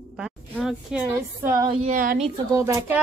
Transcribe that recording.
Bye. Okay, so yeah, I need to go back out.